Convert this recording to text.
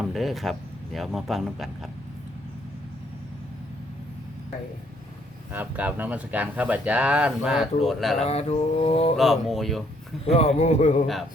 เด้อครับ เดี๋ยวมาฟังน้ำกันครับ ครับกราบนมัสการครับอาจารย์มาตรวจแล้วล่ะ สาธุ รอบหมูอยู่ รอหมู ครับ